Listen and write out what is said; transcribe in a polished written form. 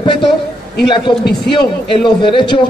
Respeto y la convicción en los derechos.